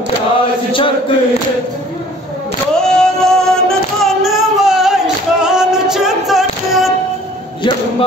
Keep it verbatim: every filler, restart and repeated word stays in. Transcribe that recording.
کیازِ چھکرِتھ۔ ڈولان دۄنوَے شان چھِ ژٔٹِتھ۔ یِم۔